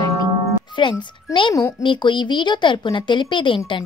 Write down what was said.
Friends, మేము మీకు ఈ వీడియో తరపున తెలిపేది ఏంటంటే.